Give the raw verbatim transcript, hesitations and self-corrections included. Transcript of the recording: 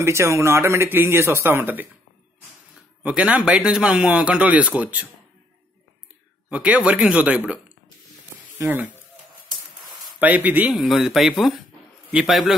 పంపించామనుకున్నాం, automatic clean చేసి వస్తూ ఉంటుంది. ఓకేనా? బయట నుంచి మనం కంట్రోల్ చేసుకోవచ్చు. ఓకే, వర్కింగ్ చూద్దాం ఇప్పుడు. పైప్ ఇది, ఇంకో పైపు. ఈ పైపులో.